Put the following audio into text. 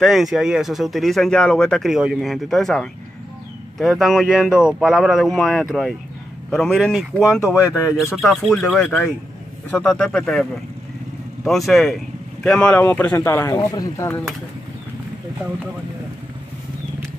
Y eso, se utilizan ya los betas criollos, mi gente. Ustedes saben. Ustedes están oyendo palabras de un maestro ahí. Pero miren ni cuánto beta ella. Eso está full de beta ahí. Eso está tepe tepe. Entonces, ¿qué más le vamos a presentar a la gente? Vamos a presentarle lo que esta otra variedad.